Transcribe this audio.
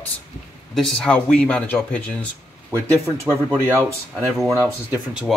This is how we manage our pigeons. We're different to everybody else, and everyone else is different to us.